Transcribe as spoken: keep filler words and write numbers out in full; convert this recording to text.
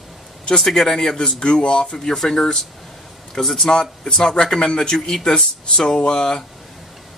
Just to get any of this goo off of your fingers, because it's not it's not recommended that you eat this. So uh,